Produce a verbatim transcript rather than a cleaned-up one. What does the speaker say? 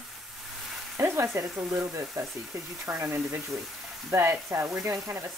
And that's why I said it's a little bit fussy, 'cause you turn them individually. But, uh, we're doing kind of a